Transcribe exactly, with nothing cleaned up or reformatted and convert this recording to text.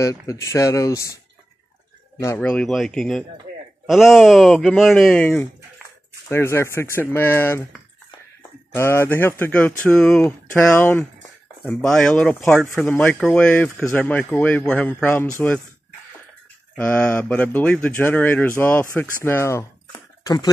But Shadow's not really liking it. Hello, good morning. There's our fix-it man. Uh, they have to go to town and buy a little part for the microwave because our microwave we're having problems with. Uh, but I believe the generator is all fixed now. Complete.